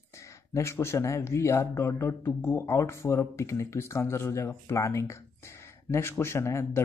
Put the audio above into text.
Next question है we are dot dot to go out for a picnic, तो इसका answer हो जाएगा planning. Next question है द